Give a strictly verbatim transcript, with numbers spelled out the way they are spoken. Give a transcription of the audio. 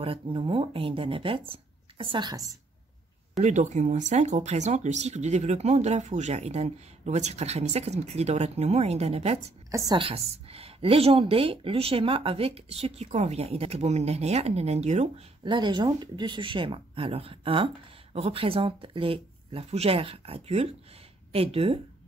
دورة النمو عند نبات السرخس. Le document cinq représente le cycle de développement de la fougère. إذا الوثيقة الخامسة كتمثل لي دورة النمو عند نبات السرخس. Légender le schéma avec ce qui convient. إذا طلبوا منا هنايا أننا نديرو la légende de ce schéma. Alors un représente les, la fougère adulte et deux.